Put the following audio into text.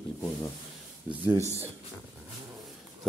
Прикольно. Здесь.